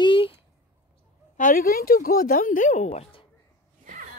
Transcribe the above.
Are you going to go down there or what?